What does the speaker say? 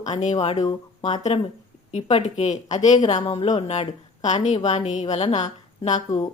అనేవాడు మాత్రం ఇప్పటికే అదే గ్రామంలో ఉన్నాడు. కానీ వాని వలన నాకు